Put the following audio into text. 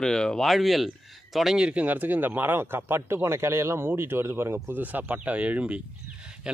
ஒரு வாழ்வியல் தொடங்கியிருக்குங்கிறதுக்கு இந்த மரம் பட்டு போன கிளையெல்லாம் மூடிட்டு வருது பாருங்கள், புதுசாக பட்டை எழும்பி.